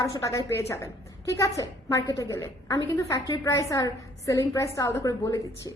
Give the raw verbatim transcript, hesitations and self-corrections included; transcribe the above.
বারোশো টাকায় পেয়ে যাবেন, ঠিক আছে? মার্কেটে গেলে। আমি কিন্তু ফ্যাক্টরি প্রাইস আর সেলিং প্রাইসটা আলাদা করে বলে দিচ্ছি।